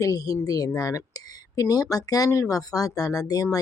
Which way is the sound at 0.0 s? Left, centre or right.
Left.